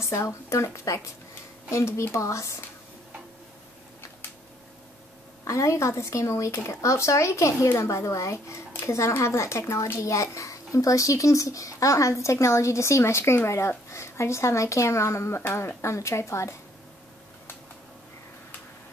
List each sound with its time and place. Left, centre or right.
0.0 s speech: left
5.5 s speech: left